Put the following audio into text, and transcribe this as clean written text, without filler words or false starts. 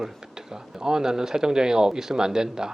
프로젝트가 나는 사정장애가 있으면 안 된다.